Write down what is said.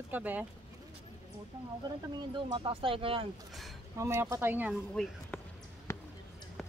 Ka, be? Putang, huwag ka nang tumingin doon. Mataas tayo yan. Mamaya pa tayo niyan. Wait.